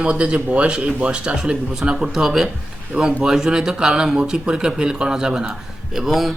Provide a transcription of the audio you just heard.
মধ্যে যে বয়স, এই বয়সটা আসলে বিবেচনা করতে হবে এবং বয়সজনিত কারণে মৌখিক পরীক্ষা ফেল করানো যাবে না। এবং